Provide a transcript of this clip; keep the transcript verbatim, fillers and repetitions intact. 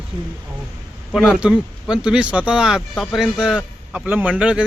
आहोत. पण तुम्ही पण तुम्ही स्वतः आतापर्यंत आपलं मंडळ कधी